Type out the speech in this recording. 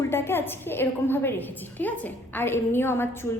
চুলটাকে আজকে এরকমভাবে রেখেছি, ঠিক আছে? আর এমনিও আমার চুল।